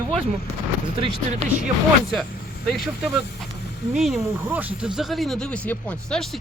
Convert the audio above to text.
Возьму за 3-4 тисячі японця. Та якщо в тебе мінімум грошей, ти взагалі не дивишся японця. Знаєш, скільки